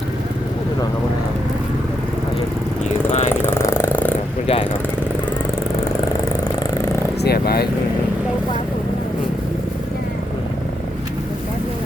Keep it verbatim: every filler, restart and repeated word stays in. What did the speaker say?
โอ้พี่น้องครับนะครับ เอาเฮ็ดดีง่ายพี่น้องครับคุณยายครับ เสียบหลายอืม แตงกวาถุง อืม แป๊บนึง.